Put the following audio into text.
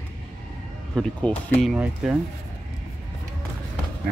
Pretty cool Fiend right there.